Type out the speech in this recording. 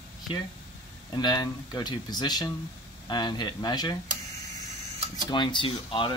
Here, and then go to position and hit measure. It's going to auto